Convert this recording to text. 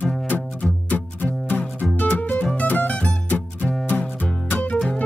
(no speech)